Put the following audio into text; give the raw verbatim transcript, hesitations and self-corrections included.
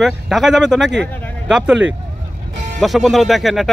ঢাকায় যাবে তো নাকি? গাবতলী। দর্শক বন্ধুরা দেখেন একটা।